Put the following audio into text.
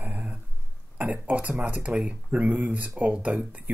And it automatically removes all doubt that you